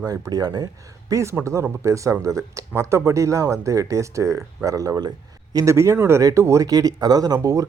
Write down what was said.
தான் இப்படியான்னு. பீஸ் மட்டும்தான் ரொம்ப பெருசாக இருந்தது. மற்றபடிலாம் வந்து டேஸ்ட்டு வேறு லெவலு. இந்த பிரியாணியோட ரேட்டு 1 கேடி, அதாவது நம்ம ஊர்.